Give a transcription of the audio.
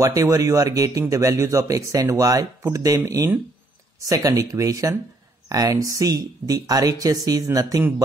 Whatever you are getting the values of x and y, put them in second equation and see the RHS is nothing.